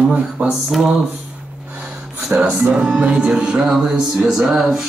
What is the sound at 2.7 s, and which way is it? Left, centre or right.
Speech, centre.